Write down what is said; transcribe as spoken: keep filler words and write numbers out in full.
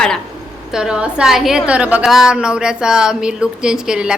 तर असं आहे. तर बघा, नवऱ्याचा मी लुक चेंज केलेला.